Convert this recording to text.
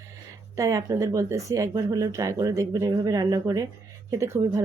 তাই আপনাদের বলতেছি একবার হলেও ট্রাই করে দেখবেন এভাবে রান্না করে, খেতে খুবই ভালো।